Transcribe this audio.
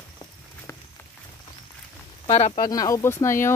Para pag naubos na yung